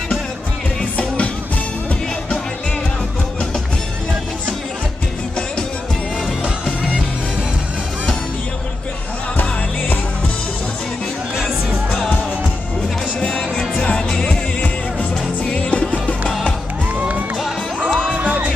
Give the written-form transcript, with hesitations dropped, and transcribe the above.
ما فيها يسول ويا أبو علي طول لا تمشي حد في بالو. يا ولفي حرام عليك جرحتيني بلا سبة والعشرة انت عليك وجرحتيني. والله حرام.